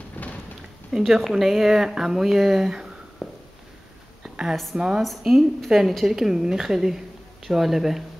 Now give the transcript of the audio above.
اینجا خونه عموی اسماس. این furniture ی که می‌بینی خیلی جالبه.